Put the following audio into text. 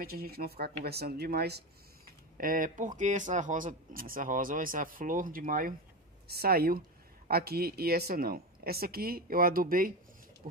A gente não ficar conversando demais. Porque essa rosa, essa flor de maio saiu aqui e essa não. Essa aqui eu adubei.